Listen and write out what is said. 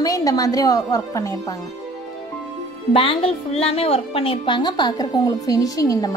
இந்த மாதிரி ஒர்க் பண்ணியிருப்பாங்க. பேங்கிள் ஃபுல்லாமே ஒர்க் பண்ணியிருப்பாங்க. பார்க்குறக்கு உங்களுக்கு ஃபினிஷிங் இந்த மாதிரி.